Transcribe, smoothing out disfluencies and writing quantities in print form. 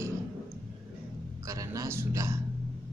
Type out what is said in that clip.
Karena sudah.